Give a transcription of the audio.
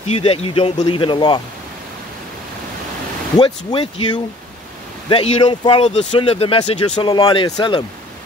You that you don't believe in Allah? What's with you that you don't follow the sunnah of the Messenger sallallahu alaihi wasallam?